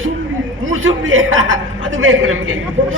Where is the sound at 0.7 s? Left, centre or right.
Right.